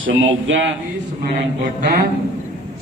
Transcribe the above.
Semoga Semarang Kota.